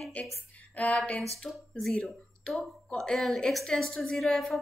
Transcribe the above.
X tends to 0। तो x tends to 0 f of